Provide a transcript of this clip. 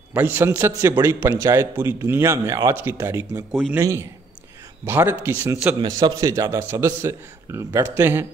भाई, संसद से बड़ी पंचायत पूरी दुनिया में आज की तारीख में कोई नहीं है। भारत की संसद में सबसे ज़्यादा सदस्य बैठते हैं।